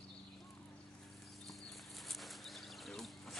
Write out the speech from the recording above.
Jo.